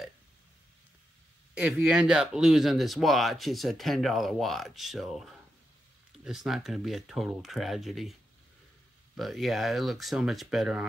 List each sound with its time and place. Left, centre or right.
1.6 s speech: centre